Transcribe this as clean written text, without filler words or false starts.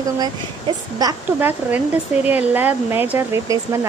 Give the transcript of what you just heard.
S, back to back ரெண்டு சீரியலில் major replacement.